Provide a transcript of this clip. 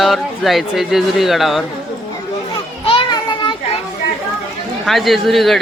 जायचंय जेजुरी गडावर. हा जेजुरी गड.